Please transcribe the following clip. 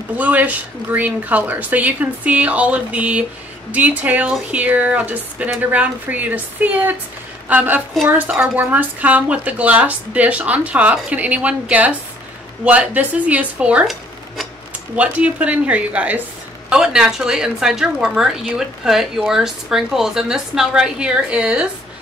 Bluish green color. So you can see all of the detail here. I'll just spin it around for you to see it. Of course, our warmers come with the glass dish on top. Can anyone guess what this is used for? What do you put in here, you guys? Oh, naturally, inside your warmer, you would put your sprinkles. And this smell right here is